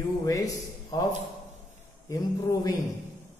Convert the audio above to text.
Few ways of improving.